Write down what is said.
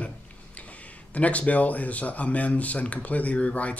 The next bill is amends and completely rewrites